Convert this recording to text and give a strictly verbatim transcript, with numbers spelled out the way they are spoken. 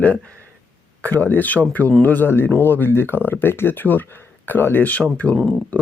Kraliyet şampiyonunun özelliğini olabildiği kadar bekletiyor. Kraliyet şampiyonunun.